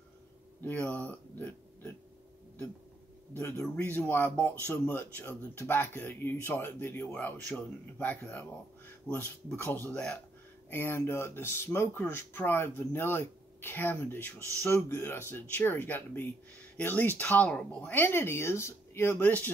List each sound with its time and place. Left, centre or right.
0.6 s speech: left
3.3 s a man's voice: left
10.7 s speech: left